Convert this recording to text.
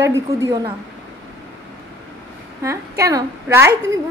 আর বিকু দিও না। হ্যাঁ কেন রাই, তুমি?